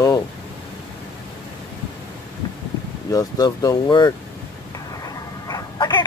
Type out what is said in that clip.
No. Your stuff don't work. Okay.